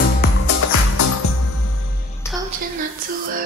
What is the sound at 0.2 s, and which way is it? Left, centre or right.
Music, left.